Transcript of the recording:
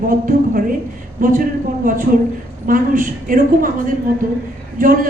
বদ্ধ ঘরে বছরের পর বছর মানুষ এরকম আমাদের মতো জল।